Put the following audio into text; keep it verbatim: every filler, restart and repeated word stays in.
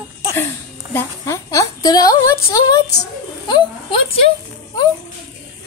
Da, ha? Ah, tara, oh, watch, oh, watch. Oh, watch, oh. Oh.